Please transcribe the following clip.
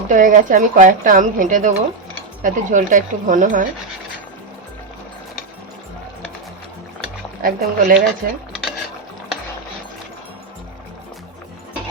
হয়ে গেছে, আমি কয়েকটা আম ঘেঁটে দেবো যাতে ঝোলটা একটু ঘন হয়। একদম গলে গেছে।